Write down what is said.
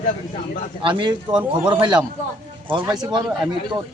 আমি তখন খবর পাইলাম, খবর পাইছি পর আমি তো।